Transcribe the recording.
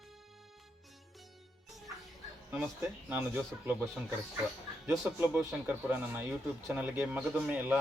ನಮಸ್ತೆ, ನಾನು Joseph Lobo Shankarapura. Joseph Lobo Shankarpura ನನ್ನ ಯೂಟ್ಯೂಬ್ ಚಾನಲ್ಗೆ ಮಗದೊಮ್ಮೆ ಎಲ್ಲ.